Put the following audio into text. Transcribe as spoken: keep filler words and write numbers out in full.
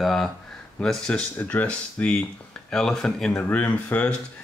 Uh, let's just address the elephant in the room first.